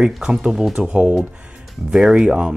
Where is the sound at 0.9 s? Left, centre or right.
Right.